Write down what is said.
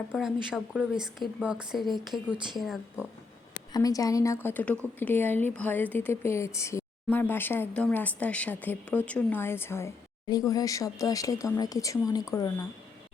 তারপর আমি সবগুলো বিস্কিট বক্সে রেখে গুছিয়ে রাখবো। আমি জানি না কতটুকু ক্লিয়ারলি ভয়েস দিতে পেরেছি। আমার বাসা একদম রাস্তার সাথে, প্রচুর নয়েজ হয়। গাড়ি ঘোড়ার শব্দ আসলে তোমরা কিছু মনে করো না।